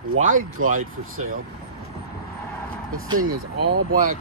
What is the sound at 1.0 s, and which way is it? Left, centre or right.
Speech, right.